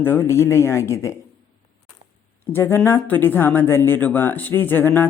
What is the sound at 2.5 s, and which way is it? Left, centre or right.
Speech, left.